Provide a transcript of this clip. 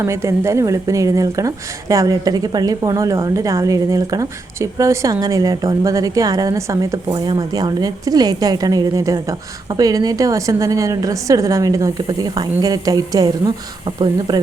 സമയത്ത് എന്തായാലും വെളുപ്പിന് എഴുന്നേൽക്കണം. രാവിലെ 8:30-ക്ക് പള്ളിയിൽ പോകണമല്ലോ, അതുകൊണ്ട് രാവിലെ എഴുന്നേൽക്കണം. പക്ഷേ ഇപ്രാവശ്യം അങ്ങനെയില്ല കേട്ടോ. 9:30-ക്ക് ആരാധന സമയത്ത് പോയാൽ മതി. അതുകൊണ്ട് ഞാൻ ഇത്തിരി ലേറ്റായിട്ടാണ് എഴുന്നേറ്റത് കേട്ടോ. അപ്പോൾ എഴുന്നേറ്റ വശം തന്നെ ഞാനൊരു ഡ്രസ്സ് എടുത്തിടാൻ വേണ്ടി നോക്കിയപ്പോഴത്തേക്ക് ഭയങ്കര ടൈറ്റായിരുന്നു. അപ്പോൾ ഇന്ന്.